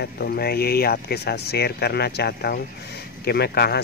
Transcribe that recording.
तो मैं यही आपके साथ शेयर करना चाहता हूँ कि मैं कहाँ।